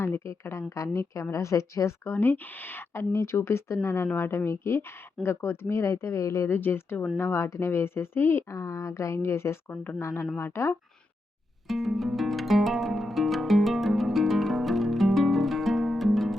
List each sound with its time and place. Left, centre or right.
0.0 s speech: left
2.1 s speech: left
11.7 s music: centre